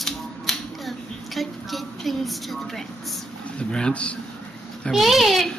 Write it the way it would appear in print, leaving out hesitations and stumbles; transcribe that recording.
The cupcake things to the Brits. The Brants?